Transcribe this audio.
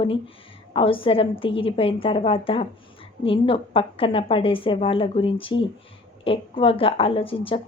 అవసరం తీరిపోయిన తర్వాత నిన్ను పక్కన పడేసే వాళ్ళ గురించి ఎక్కువగా ఆలోచించకు.